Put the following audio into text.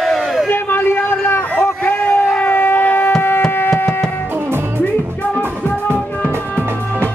Anem a liar-la o què? Visca Barcelona!